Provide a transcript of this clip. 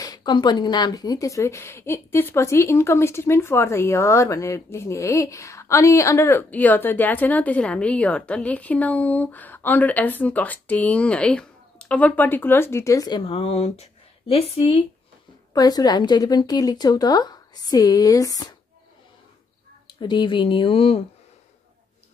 कम्पनीको नाम लेख्ने, त्यसपछि income statement for the year भनेर लेख्ने है। अनि अन्डर इयर त दिएको छैन, त्यसैले हामीले इयर त लेखेनौँ। Under absorption costing है, अब particulars, details, amount. Let's see. पहिला सुरु हामी जहिले पनि के लेख्छौँ त? Sales revenue.